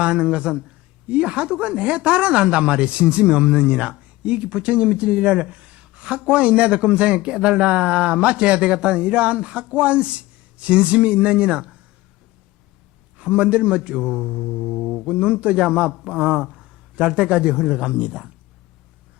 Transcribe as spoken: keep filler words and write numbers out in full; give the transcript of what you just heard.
하는 것은 이 화두가 내 달아난단 말이에요. 신심이 없느니라. 이 부처님의 진리를 확고하게 내도 금생에 깨달아 마쳐야 되겠다는 이러한 확고한 신심이 있느니라. 한 번 들으면 쭉 눈 뜨자 막, 어, 잘 때까지 흘러갑니다.